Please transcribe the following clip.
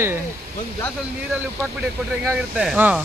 ಒಂದ್ ಗ್ಲಾಸಲ್ಲಿ ನೀರಲ್ಲಿ ಉಪ್ಪು ಹಾಕ್ಬಿಟ್ಟು ಕೊಟ್ರೆ ಹೆಂಗಾಗಿರುತ್ತೆ?